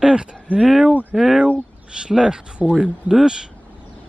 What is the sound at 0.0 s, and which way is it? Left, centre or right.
Speech, right.